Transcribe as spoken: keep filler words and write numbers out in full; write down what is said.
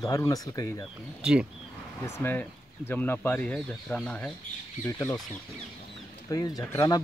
दुधारू नस्ल कही जाती है जी, जिसमें जमुनापारी है, झकराना है, बीटल और सूरती। तो ये झकराना।